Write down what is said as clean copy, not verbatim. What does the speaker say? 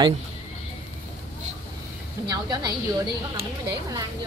Mình nhậu chỗ này vừa đi, bắt đầu mình mới để khoai lang vô.